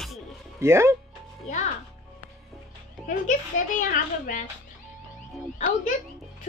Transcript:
Yeah? Yeah. I'm just sitting and have a rest. I'll get.